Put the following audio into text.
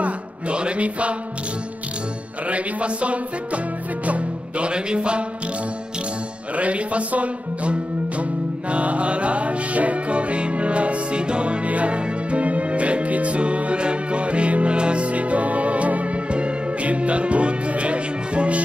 דו רה מי פה, רה מי פה סול, ודו, ודו. דו רה מי פה, רה מי פה סול, דו, דו. נערה שקוראים לה סידוניה, בקיצור הם קוראים לה סידון, עם תרבות ועם חוש.